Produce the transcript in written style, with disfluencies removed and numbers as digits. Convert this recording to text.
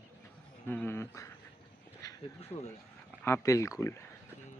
হুম, apple কুল।